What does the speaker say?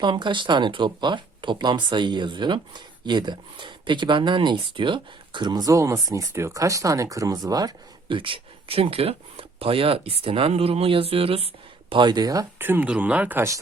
Toplam kaç tane top var? Toplam sayıyı yazıyorum. 7. Peki benden ne istiyor? Kırmızı olmasını istiyor. Kaç tane kırmızı var? 3. Çünkü paya istenen durumu yazıyoruz. Paydaya tüm durumlar kaç